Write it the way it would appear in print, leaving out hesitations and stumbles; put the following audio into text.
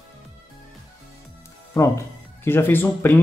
Pronto, aqui já fez um print.